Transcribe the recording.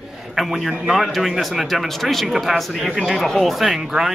And when you're not doing this in a demonstration capacity, you can do the whole thing, grind.